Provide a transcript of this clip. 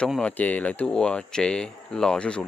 Roob no ces lawv twb ua tsev los zuj zus.